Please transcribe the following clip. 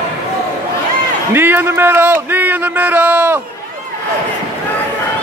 Knee in the middle, knee in the middle.